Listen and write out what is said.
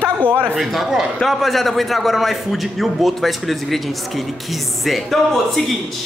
Agora, filho. Aproveitar agora. Então, rapaziada, eu vou entrar agora no iFood e o Boto vai escolher os ingredientes que ele quiser. Então, Boto, seguinte.